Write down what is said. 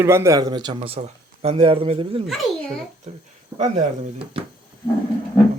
Ben de yardım edeceğim masala. Ben de yardım edebilir miyim? Hayır. Şöyle, tabii. Ben de yardım edeyim.